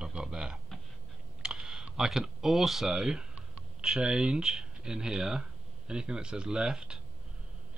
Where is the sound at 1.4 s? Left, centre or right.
Centre.